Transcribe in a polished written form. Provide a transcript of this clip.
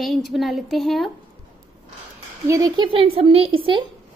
Inch बना लेते हैं। अब ये देखिए फ्रेंड्स, हमने इसे